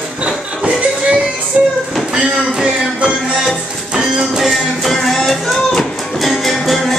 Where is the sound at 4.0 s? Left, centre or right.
Centre.